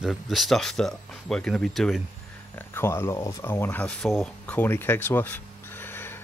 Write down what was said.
The stuff that we're going to be doing quite a lot of, I want to have 4 corny kegs worth.